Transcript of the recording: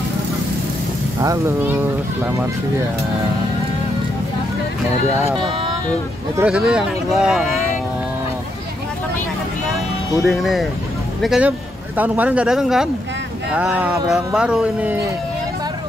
Halo, selamat siang. Mau di apa? Ini terus ini yang ulang. Oh. Puding nih. Ini kayaknya tahun kemarin nggak dagang kan? Ah, pedagang baru ini.